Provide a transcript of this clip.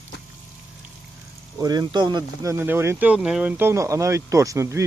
Орієнтовно, не орієнтовно, а навіть точно. Дві.